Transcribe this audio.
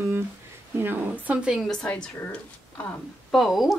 You know, something besides her bow.